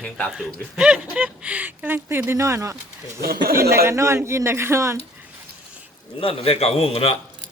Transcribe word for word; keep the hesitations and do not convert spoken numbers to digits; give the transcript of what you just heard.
ยังตาสูบอยู่ กำลังตื่นที่นอนวะ กินแล้วก็นอนกินแล้วก็นอน นอนตั้งแต่เก้าโมงกันเนาะ